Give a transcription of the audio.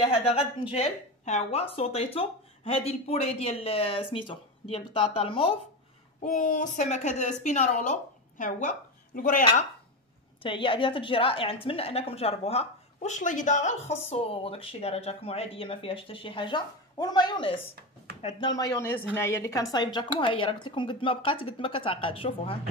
هذا غد نجال ها هو صوتيتو. هذه ال purée ديال سميتو ديال البطاطا الموف، والسمك هذا سبينارولو ها هو، القريعه حتى هي هذه تجي رائعة، نتمنى انكم تجربوها. والشليضه غير الخس وداكشي اللي راه جاكمو عادية ما فيهاش حتى شي حاجة. والمايونيز عندنا المايونيز هنايا اللي كان صايب جاكمو، ها هي راه قلت لكم قد ما بقات قد ما كتعقد. شوفوا ها.